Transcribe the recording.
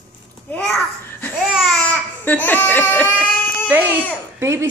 Faith, baby.